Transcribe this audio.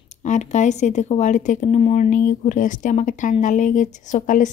আর guys, এই দেখো বাড়ি থেকে মর্নিংয়ে ঘুরে আসছে, আমাকে ঠান্ডা লেগে গেছে সকালে।